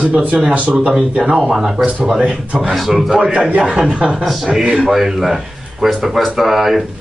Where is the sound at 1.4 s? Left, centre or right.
Centre.